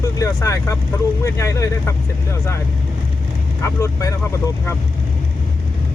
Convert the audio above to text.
พึ่งเลี้ยวซ้ายครับทะลุวงเวียนใหญ่เลยนะครับเส้นเลี้ยวซ้าย ขับรถไปนครปฐมครับ